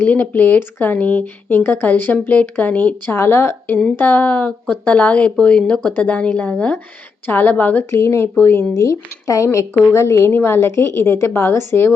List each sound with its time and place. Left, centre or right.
0.0 s a woman's voice: left
7.9 s a woman's voice: left
8.7 s a woman's voice: left